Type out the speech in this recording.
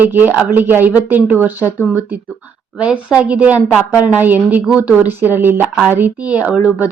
ಅವಳಿಗೆ 58 ವರ್ಷ ತುಂಬುತ್ತಿತ್ತು. ವಯಸ್ಸಾಗಿದೆ ಅಂತ ಅಪರ್ಣ ಎಂದಿಗೂ ತೋರಿಸಿರಲಿಲ್ಲ. ಆ ರೀತಿಯೇ ಅವಳು.